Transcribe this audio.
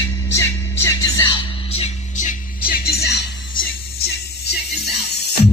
Check, check this out. Check, check, check this out. Check, check, check this out.